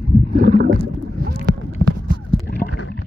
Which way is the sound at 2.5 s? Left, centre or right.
Left.